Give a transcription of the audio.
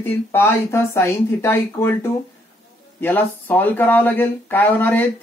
पहा, इथं sine theta equal to, याला सॉल्व्ह करावं लागेल. काय होणार आहे?